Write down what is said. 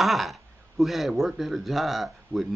I, who had worked at a job with